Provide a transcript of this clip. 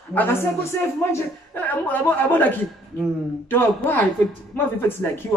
Akasekho safe manje, yabo, like, dog, why mfethu manje, mfethu, like.